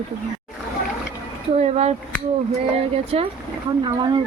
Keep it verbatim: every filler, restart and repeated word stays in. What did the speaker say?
তো এবার পুরো হয়ে গেছে, এখন নামানোর।